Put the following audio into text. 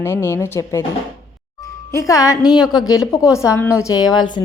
నేను చెప్పేది. ఇక నీ యొక్క గెలుపు కోసం నువ్వు చేయవలసింది.